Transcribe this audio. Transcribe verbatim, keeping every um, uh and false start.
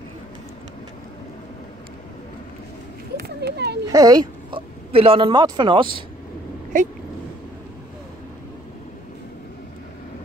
Hej! Vill du ha någon mat från oss? Hej!